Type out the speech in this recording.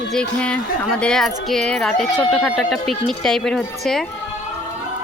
যেখানে আমাদের আজকে রাতে ছোট্টখাট্ট একটা পিকনিক টাইপের হচ্ছে।